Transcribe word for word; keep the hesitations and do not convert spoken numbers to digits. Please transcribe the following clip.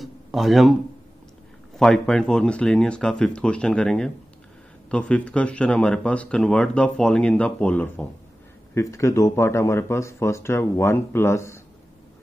आज हम five point four miscellaneous का फिफ्थ क्वेश्चन करेंगे। तो फिफ्थ क्वेश्चन हमारे पास convert the following in the polar form. Fifth के दो पार्ट हमारे पास, फर्स्ट है वन प्लस।